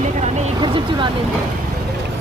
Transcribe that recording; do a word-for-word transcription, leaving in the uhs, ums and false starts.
लेकर आना, एक बार जब चुरा लेंगे।